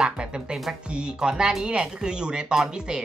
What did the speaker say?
ลักแบบเต็มๆสักที ก่อนหน้านี้เนี่ยก็คืออยู่ในตอนพิเศษ